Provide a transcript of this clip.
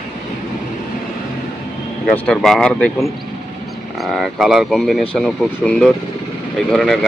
গাছটার বাহার দেখুন, কালার কম্বিনেশনও খুব সুন্দর। এই ধরনের।